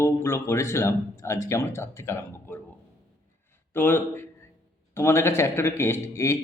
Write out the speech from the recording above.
গুলো করেছিলাম, আজকে আমরা 4 থেকে আরম্ভ করব। তো তোমাদের কাছে একটা রিকোয়েস্ট, এই।